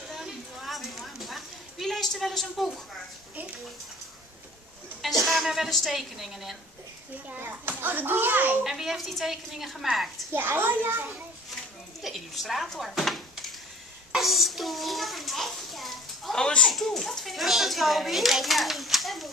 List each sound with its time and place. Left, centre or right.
0.1 s a sound: centre
5.0 s a child's voice: centre
7.2 s a child's voice: right
8.6 s a child's voice: centre
10.3 s a child's voice: right
12.0 s a child's voice: centre
14.1 s a sound: centre
16.3 s a child's voice: centre